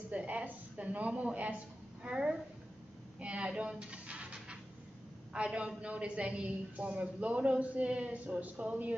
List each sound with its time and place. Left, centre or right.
0.1 s a woman's voice: right
3.2 s a sound: centre
5.3 s a woman's voice: centre